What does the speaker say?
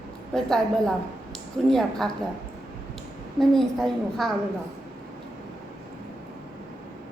ไปไสเบิดล่ะ คือเงียบคักแท้ ไม่มีใครหิวข้าวเลยเหรอ?